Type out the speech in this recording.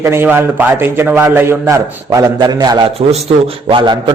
నియమాలను పాటించిన వాళ్ళు అయి ఉన్నారు. వాళ్ళందరినీ అలా చూస్తూ వాళ్ళు అంటున్నారు.